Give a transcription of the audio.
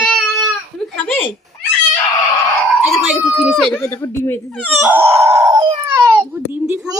তুমি খাবে? এই দেখো, এই দেখো কিনেছি, এই দেখো, দেখো ডিম, এই দেখো, দেখো, ডিম দিয়ে খাবে।